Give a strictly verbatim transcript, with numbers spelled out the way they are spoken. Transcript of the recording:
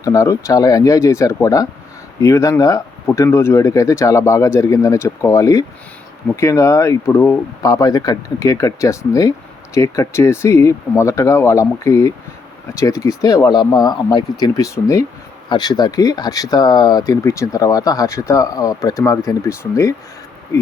చాలా ఎంజాయ్ చేశారు కూడా. ఈ విధంగా పుట్టినరోజు వేడుక అయితే చాలా బాగా జరిగిందని చెప్పుకోవాలి. ముఖ్యంగా ఇప్పుడు పాప అయితే cut cake cut చేస్తుంది. కేక్ కట్ చేసి మొదటగా వాళ్ళ అమ్మకి చేతికి ఇస్తే వాళ్ళ అమ్మ అమ్మాయికి తినిపిస్తుంది, హర్షితకి. హర్షిత తినిపించిన తర్వాత హర్షిత ప్రతిమకి తినిపిస్తుంది.